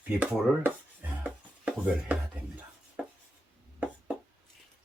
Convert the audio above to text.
Before를 구별해야 됩니다.